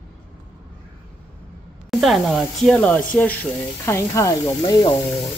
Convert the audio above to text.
现在呢，接了些水，看一看有没有。